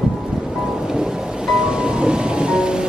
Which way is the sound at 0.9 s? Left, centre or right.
Centre.